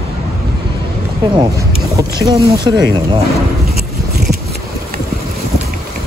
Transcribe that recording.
これもこっち側に乗せりゃいいのな。